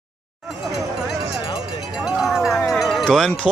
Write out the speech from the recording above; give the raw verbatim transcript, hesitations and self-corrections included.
Glenn.